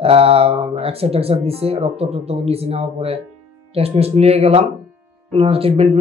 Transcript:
X-ray টেক্সরে দিছে, রক্ত টক্ত নিচে নেওয়ার পরে টেস্ট মেস্ট নিয়ে গেলাম, ওনার ট্রিটমেন্ট।